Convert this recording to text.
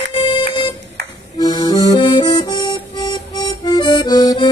(no speech)